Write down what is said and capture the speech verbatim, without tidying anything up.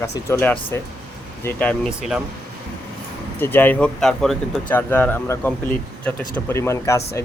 কাছে চলে আসছে যে টাইম নিছিলাম। তো যাই হোক, তারপরে কিন্তু চার্জার আমরা কমপ্লিট যথেষ্ট পরিমাণ কাজ।